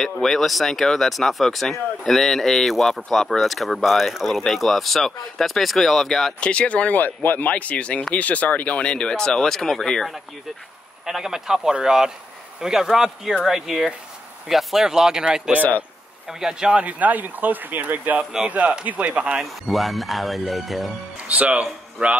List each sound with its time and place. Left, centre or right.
0.0 s speech: centre
6.4 s speech: left; by 10.1 s centre
11.1 s speech: centre
16.8 s speech: right
19.7 s speech: centre
21.3 s speech: right